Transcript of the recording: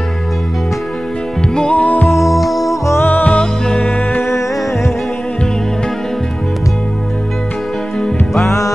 Muro Del.